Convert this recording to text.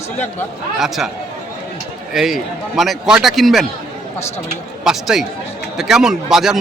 আচ্ছা, এই মানে কয়টা কিনবেন? পাঁচটা ভাইয়া। পাঁচটাই। তো কেমন বাজার?